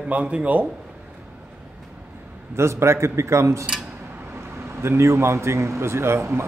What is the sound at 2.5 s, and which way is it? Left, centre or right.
A man's voice, right.